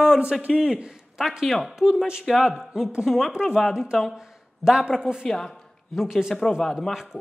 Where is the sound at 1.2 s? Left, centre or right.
Centre.